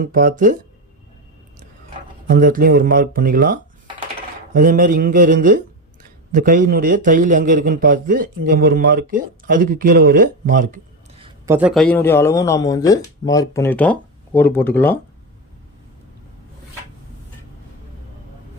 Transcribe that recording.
பார்த்து அந்த இடத்துலையும் ஒரு மார்க் பண்ணிக்கலாம். அதேமாதிரி இங்கேருந்து இந்த கையினுடைய தையல் எங்கே இருக்குதுன்னு பார்த்து இங்கே ஒரு மார்க்கு, அதுக்கு கீழே ஒரு மார்க்கு. பார்த்தா கையினுடைய அளவும் நாம் வந்து மார்க் பண்ணிட்டோம். கோடு போட்டுக்கலாம்.